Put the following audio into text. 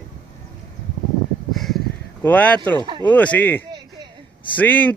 4, sí. 5.